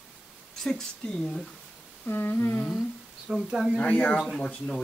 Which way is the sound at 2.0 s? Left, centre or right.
Left.